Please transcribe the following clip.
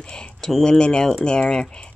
to women out there.